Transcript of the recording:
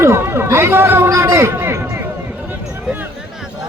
ఐదో రౌండ్ అండి.